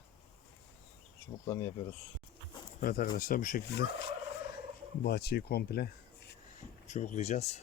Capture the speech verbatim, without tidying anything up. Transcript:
Çubuklarını yapıyoruz. Evet arkadaşlar, bu şekilde bahçeyi komple çubuklayacağız.